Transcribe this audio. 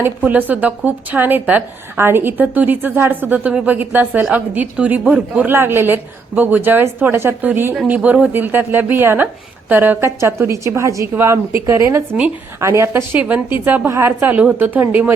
आणि फुलं सुद्धा खूप छान येतात. आणि इथं तुरीचं झाड सुद्धा तुम्ही बघितलं असेल, अगदी तुरी भरपूर लागलेले आहेत. बघू, ज्यावेळेस थोड्याशा तुरी निबर होतील त्यातल्या बिया ना, तर कच्च्या तुरीची भाजी किंवा आमटी करेनच मी. आणि आता शेवंतीचा बहार चालू होतो थंडीमध्ये.